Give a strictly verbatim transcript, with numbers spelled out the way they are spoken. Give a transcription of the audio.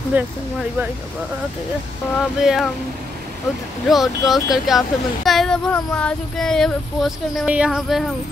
देख हमारी बाइक आती है। अब ये हम रोड क्रॉस करके आपसे मिलते हैं। अब हम आ चुके हैं ये पोस्ट करने। यहाँ पे हम।